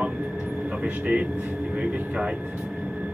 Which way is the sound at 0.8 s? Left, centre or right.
Centre.